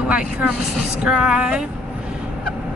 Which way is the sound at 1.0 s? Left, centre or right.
Centre.